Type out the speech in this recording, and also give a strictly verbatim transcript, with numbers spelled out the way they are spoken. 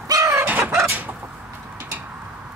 (no speech)